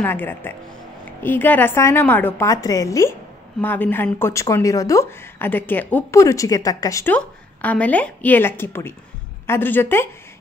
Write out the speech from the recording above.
ಚೆನ್ನಾಗಿರತ್ತೆ. ಈಗ ರಸಾಯನ ಮಾಡೋ ಪಾತ್ರೆಯಲ್ಲಿ ಮಾವಿನ ಹಣ್ಣು ಕೊಚ್ಕೊಂಡಿರೋದು, ಅದಕ್ಕೆ ಉಪ್ಪು ರುಚಿಗೆ ತಕ್ಕಷ್ಟು, ಆಮೇಲೆ ಏಲಕ್ಕಿ ಪುಡಿ, ಅದ್ರ ಜೊತೆ.